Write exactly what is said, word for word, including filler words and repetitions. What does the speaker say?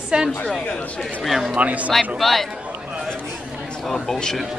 Central. We are money central. My butt. A lot of bullshit.